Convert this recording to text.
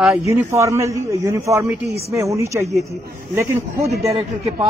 Uniformity इसमें होनी चाहिए थी, लेकिन खुद डायरेक्टर के पास।